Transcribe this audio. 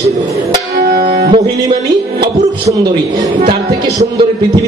মোহিনী মানে অপরূপ সুন্দরী, তার থেকে সুন্দরী পৃথিবী।